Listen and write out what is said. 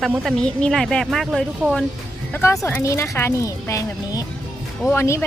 ตะมุตะมิมีหลายแบบมากเลยทุกคน แล้วก็ส่วนอันนี้นะคะนี่แปรงแบบนี้ โอ้อันนี้แบบ